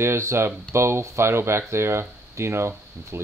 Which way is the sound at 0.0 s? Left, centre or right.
Right.